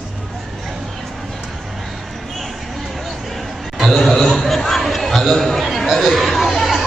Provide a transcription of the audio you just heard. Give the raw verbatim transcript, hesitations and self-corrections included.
Halo, halo, halo, halo.